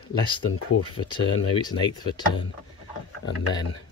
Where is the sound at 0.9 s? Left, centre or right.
Centre.